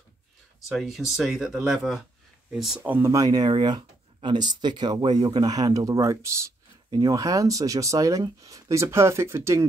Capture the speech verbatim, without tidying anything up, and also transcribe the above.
So you can see that the leather is on the main area and it's thicker where you're gonna handle the ropes in your hands as you're sailing. These are perfect for dinghy.